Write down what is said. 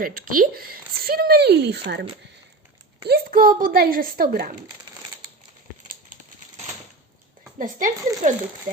Z firmy Lily Farm. Jest go bodajże 100 gram. Następnym produktem